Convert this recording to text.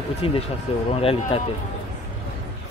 Puțin de 6 euro în realitate.